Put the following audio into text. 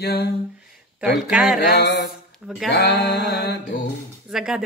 Только раз в году. Загадывай.